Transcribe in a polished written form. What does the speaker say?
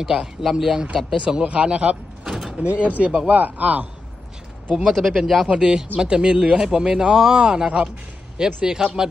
จะลำเลียงจัดไปส่งลูกค้านะครับ ทีนี้ FC บอกว่าอ้าว ผมว่าจะไปเป็นยางพอดี มันจะมีเหลือให้ผมไหมเนาะนะครับ FC ครับมา